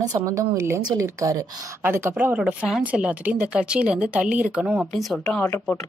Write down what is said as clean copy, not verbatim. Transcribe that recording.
சம்மந்தமும் இல்லைன்னு சொல்லியிருக்காரு. அதுக்கப்புறம் அவரோட ஃபேன்ஸ் எல்லாத்துட்டையும் இந்த கட்சியிலேருந்து தள்ளி இருக்கணும் அப்படின்னு சொல்லிட்டு ஆர்டர் போட்டிருக்காரு.